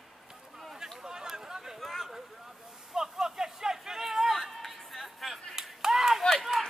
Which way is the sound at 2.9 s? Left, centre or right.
Centre.